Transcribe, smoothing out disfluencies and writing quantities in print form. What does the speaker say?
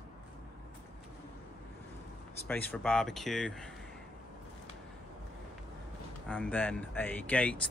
Space for a barbecue, and then a gate.